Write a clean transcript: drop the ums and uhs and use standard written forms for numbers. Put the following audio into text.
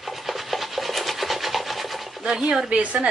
दही और बेसन।